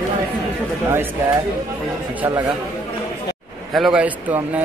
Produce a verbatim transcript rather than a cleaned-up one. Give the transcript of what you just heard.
Nice क्या है, अच्छा लगा। हेलो गाइस, तो हमने।